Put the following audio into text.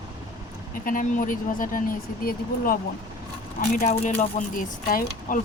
এখানে আমি মরিচ ভাজাটা নিয়েছি, দিয়ে দিব লবণ। আমি ডাউলে লবণ দিয়েছি, তাই অল্প।